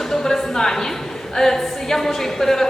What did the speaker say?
Добре знані. Я можу їх перерахувати.